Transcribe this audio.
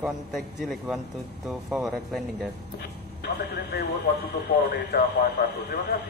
Contact Jilik 1224 right landing gate. Contact Jilik 1224 Indonesia 552. Terima kasih.